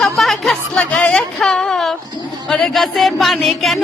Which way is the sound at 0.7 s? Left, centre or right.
Centre.